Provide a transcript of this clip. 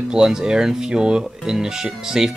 Blends air and fuel in a safe.